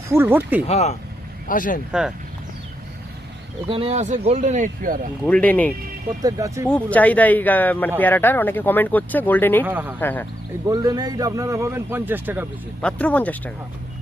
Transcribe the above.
ফুল ভর্তি। হ্যাঁ, আসেন। হ্যাঁ। এখানে আছে গোল্ডেন এইট পেয়ারা। গোল্ডেন এইট, প্রত্যেক গাছে খুব চাহিদা এই মানে পেয়ারাটার, অনেকে কমেন্ট করছে গোল্ডেন এইট। হ্যাঁ। হ্যাঁ। এই গোল্ডেন এইট আপনারা পাবেন 50 টাকা পিসে। মাত্র 50 টাকা।